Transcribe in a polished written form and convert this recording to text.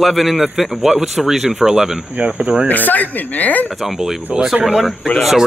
11 in the thing. What's the reason for 11? You got to put the ringer in. Excitement, man. That's unbelievable. So we're